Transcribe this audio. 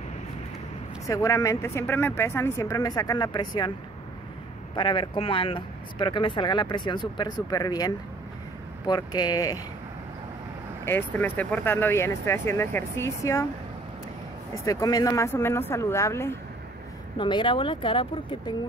Seguramente siempre me pesan y siempre me sacan la presión para ver cómo ando. Espero que me salga la presión súper, súper bien, porque me estoy portando bien, estoy haciendo ejercicio, estoy comiendo más o menos saludable. No me grabo la cara porque tengo